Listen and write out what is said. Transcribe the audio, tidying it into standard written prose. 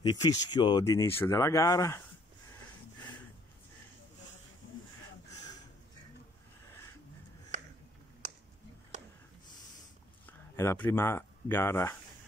Il fischio d'inizio della gara. È la prima gara.